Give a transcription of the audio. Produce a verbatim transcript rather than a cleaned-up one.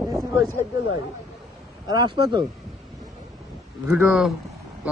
আর আসবা তো ভিডিও।